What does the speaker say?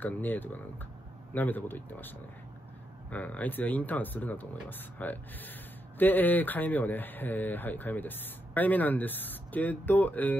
かねえとかなんか、舐めたこと言ってましたね。うん、あいつがインターンするなと思います。はい。で、買い目をね、はい、買い目です。買い目なんですけど、